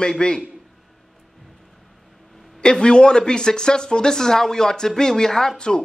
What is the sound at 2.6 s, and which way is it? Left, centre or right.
Speech, left.